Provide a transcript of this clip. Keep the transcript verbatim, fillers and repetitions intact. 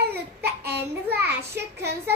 Look the end flash. Here comes the